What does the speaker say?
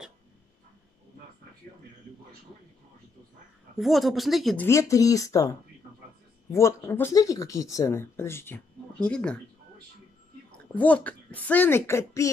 Вот, вы посмотрите, 2300. Вот, вы посмотрите, какие цены. Подождите, не видно? Вот цены копейки.